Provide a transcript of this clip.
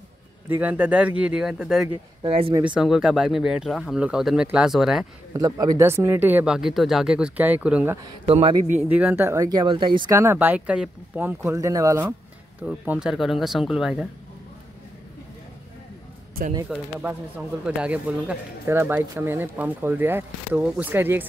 दिगंत डर गई, दिगंत डर गई। तो गाइस मैं भी संकुल का बाइक में बैठ रहा हूँ, हम लोग का उधर में क्लास हो रहा है, मतलब अभी 10 मिनट ही है बाकी, तो जाके कुछ क्या ही करूँगा। तो मैं अभी दिगंत और क्या बोलता है इसका ना बाइक का ये पंप खोल देने वाला हूँ, तो पंक्चर करूँगा संकुल भाई का। ऐसा नहीं करूँगा, बस मैं संकुल को जाके बोलूँगा तेरा बाइक का मैंने पंप खोल दिया है, तो वो उसका रिएक्शन।